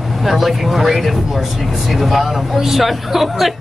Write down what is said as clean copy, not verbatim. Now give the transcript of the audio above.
Or like a grated floor so you can see the bottom. Sean.